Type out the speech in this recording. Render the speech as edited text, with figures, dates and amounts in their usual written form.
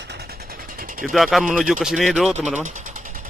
Kita akan menuju ke sini dulu teman-teman.